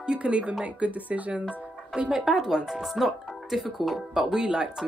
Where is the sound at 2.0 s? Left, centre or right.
Right.